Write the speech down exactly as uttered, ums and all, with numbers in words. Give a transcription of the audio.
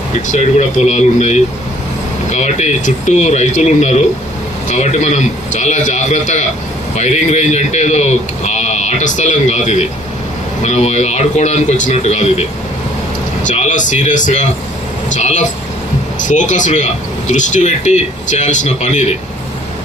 ఇటు సైడ్ కూడా పొలాలు ఉన్నాయి కాబట్టి చుట్టూ రైతులు ఉన్నారు. కాబట్టి మనం చాలా జాగ్రత్తగా, ఫైరింగ్ రేంజ్ అంటే ఏదో ఆ ఆట స్థలం కాదు ఇది, మనం ఏదో ఆడుకోవడానికి వచ్చినట్టు కాదు ఇది. చాలా సీరియస్గా, చాలా ఫోకస్డ్గా దృష్టి పెట్టి చేయాల్సిన పని ఇది.